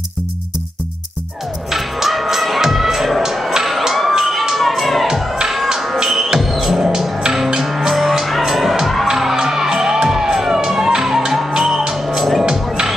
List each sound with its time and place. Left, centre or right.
1.7 s music: centre
3.3 s a sound: centre
4.6 s music: centre
5.0 s music: centre
6.8 s music: centre
12.4 s music: centre